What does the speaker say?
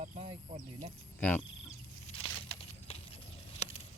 ตัดไม้ก่อนเลยนะ ครับ